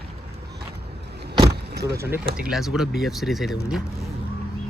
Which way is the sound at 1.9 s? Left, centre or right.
Centre.